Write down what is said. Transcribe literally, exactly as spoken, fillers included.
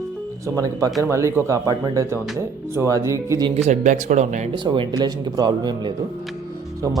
So మనకి పక్కన మళ్ళీ ఇంకొక అపార్ట్మెంట్ అయితే ఉంది. సో అది దీనికి సెట్ బ్యాక్స్ కూడా ఉన్నాయండి. సో వెంటిలేషన్కి ప్రాబ్లం ఏం లేదు. సో.